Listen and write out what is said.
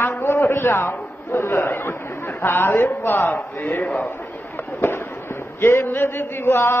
আঙ্গুর হইলাম। আরে বাপ রে বাপ, কেমনে যে দিব।